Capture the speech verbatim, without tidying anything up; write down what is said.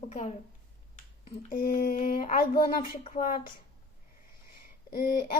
Pokażę. Yy, albo na przykład yy,